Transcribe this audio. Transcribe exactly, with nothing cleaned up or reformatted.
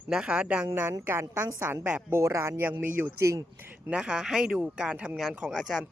นะคะ ดังนั้นการตั้งศาลแบบโบราณยังมีอยู่จริงนะคะ ให้ดูการทำงานของอาจารย์